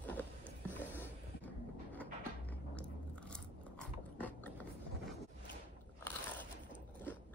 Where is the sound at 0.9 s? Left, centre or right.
Centre.